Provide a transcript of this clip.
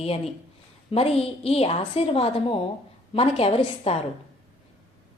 అని. మరి ఈ ఆశీర్వాదము మనకెవరిస్తారు?